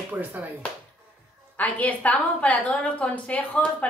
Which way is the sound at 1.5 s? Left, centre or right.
Left.